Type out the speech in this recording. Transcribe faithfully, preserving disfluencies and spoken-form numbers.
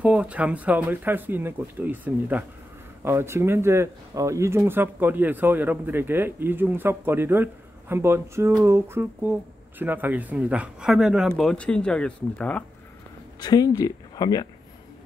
잠수함을 탈 수 있는 곳도 있습니다. 어, 지금 현재 어, 이중섭 거리에서 여러분들에게 이중섭 거리를 한번 쭉 훑고 지나가겠습니다. 화면을 한번 체인지 하겠습니다. 체인지 화면.